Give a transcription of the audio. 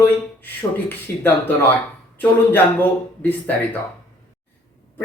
সঠিক সিদ্ধান্ত নয়। চলুন জানবো বিস্তারিত।